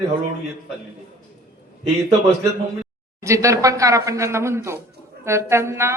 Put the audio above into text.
हळूहळू येत चाललेली आहे. हे इथं बसलेत म्हणून. जे दर्पणकार आपण ज्यांना म्हणतो, तर त्यांना.